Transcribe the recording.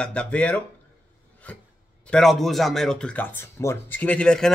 Davvero. Però Dusa mi hai rotto il cazzo. Buono, iscrivetevi al canale.